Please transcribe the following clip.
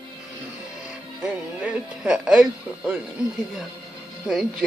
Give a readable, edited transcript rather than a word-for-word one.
And that's how I put on.